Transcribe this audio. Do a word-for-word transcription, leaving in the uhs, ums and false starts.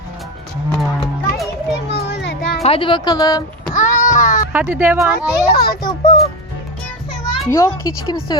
Hadi bakalım. Aa, Hadi devam. Hadi oldu bu. Kimse var mı? Yok, hiç kimse.